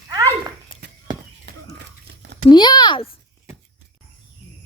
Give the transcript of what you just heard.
Niaz.